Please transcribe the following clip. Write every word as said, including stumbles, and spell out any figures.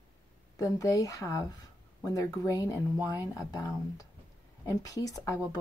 than they have when their grain and wine abound. In peace I will